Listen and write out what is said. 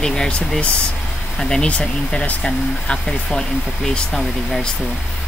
Regards to this, the needs and interests can actually fall into place now with regards to